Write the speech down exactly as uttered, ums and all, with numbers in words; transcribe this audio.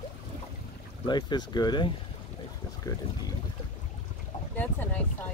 Life is good, eh? Life is good indeed. That's a nice size.